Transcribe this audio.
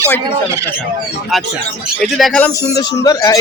35,000 টাকা। আচ্ছা, এই যে দেখালাম সুন্দর সুন্দর।